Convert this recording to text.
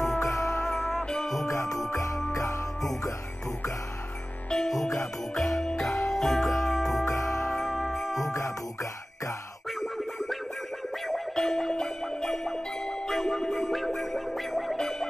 Booga, booga, booga, ga, booga, booga, booga, booga, ga, booga, booga, booga, booga, ga.